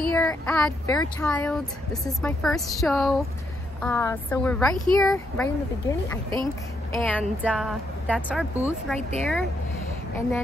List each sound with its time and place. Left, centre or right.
0.1 s a child's voice: centre